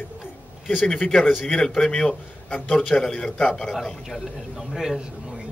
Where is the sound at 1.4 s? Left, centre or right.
Centre.